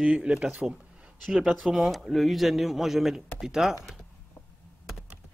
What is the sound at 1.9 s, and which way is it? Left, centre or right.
A man's voice, centre.